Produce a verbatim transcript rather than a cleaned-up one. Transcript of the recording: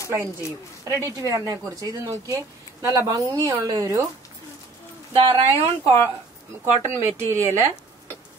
Explain ചെയ്യും ready to വെയറിനെ കുറിച്ച്. ഇത് നോക്കിയേ, നല്ല ഭംഗിയുള്ള ഒരു rayon cotton material.